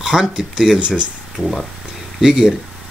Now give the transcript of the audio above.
Кантип деген сөз туулат. Эгер.